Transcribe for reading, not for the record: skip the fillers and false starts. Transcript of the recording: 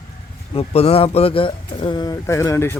30-40ഒക്കെ tyre condition.